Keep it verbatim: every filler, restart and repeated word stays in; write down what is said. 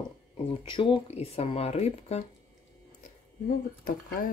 Лучок и сама рыбка. Ну, вот такая.